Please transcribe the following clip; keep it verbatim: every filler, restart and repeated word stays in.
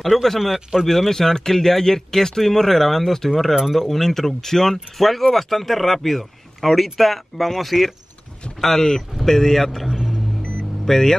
Algo que se me olvidó mencionar, que el de ayer que estuvimos regrabando, estuvimos regrabando una introducción. Fue algo bastante rápido. Ahorita vamos a ir al pediatra. Pediatra.